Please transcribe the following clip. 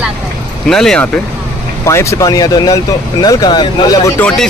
नल है यहाँ पे, पाइप से पानी आता है। नल तो नल कहाँ है, मतलब वो टोटी।